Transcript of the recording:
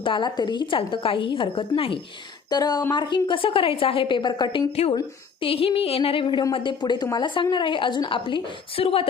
आला तरीही चालतं, काहीही हरकत नाही. तर मार्किंग कसं करायचं आहे पेपर कटिंग ठेवून, तेही मी येणाऱ्या व्हिडिओमध्ये पुढे तुम्हाला सांगणार आहे. अजून आपली सुरुवात.